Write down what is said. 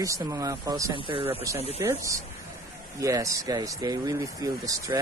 Ng mga call center representatives. Yes, guys, they really feel the stress.